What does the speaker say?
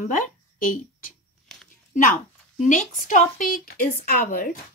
Number 8. Now, next topic is our